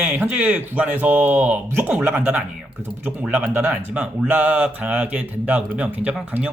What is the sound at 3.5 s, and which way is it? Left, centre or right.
Speech, right.